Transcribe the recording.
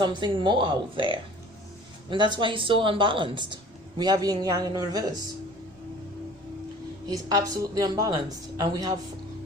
Something more out there. And that's why he's so unbalanced. We have yin yang in reverse. He's absolutely unbalanced. And we have